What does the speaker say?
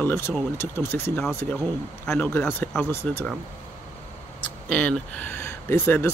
Lyft home, and it took them $16 to get home. I know because I was listening to them. And they said this.